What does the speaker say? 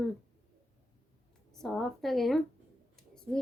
ಸಾಫ್ಟಾಗಿ. ಸ್ವೀಟ್.